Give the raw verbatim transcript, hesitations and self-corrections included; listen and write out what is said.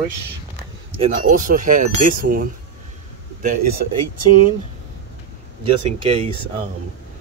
And I also had this one that is eighteen, just in case um.